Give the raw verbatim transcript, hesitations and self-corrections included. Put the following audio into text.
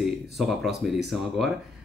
Só para a próxima eleição agora.